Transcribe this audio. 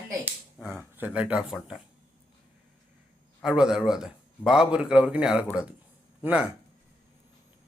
ஆ சரி, light off பண்ணிட்டேன். அழுவாத அழுவாத. பாபு இருக்கிற வரைக்கும் நீ அழக்கூடாது. என்ன?